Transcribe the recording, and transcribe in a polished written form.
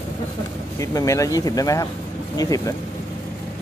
คิดเป็นเม็ดละ20ได้ไหมครับ20เลย